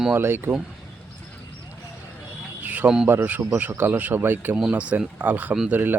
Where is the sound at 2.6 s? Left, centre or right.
Right.